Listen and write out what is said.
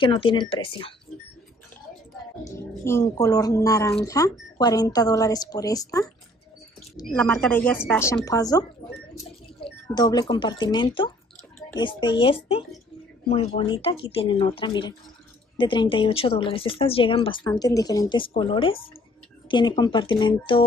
Que no tiene el precio. En color naranja, $40 por esta. La marca de ella es Fashion Puzzle. Doble compartimento. Este y este. Muy bonita. Aquí tienen otra, miren. De $38. Estas llegan bastante en diferentes colores. Tiene compartimento.